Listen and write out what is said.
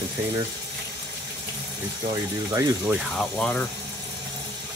Containers. Basically all you do is I use really hot water.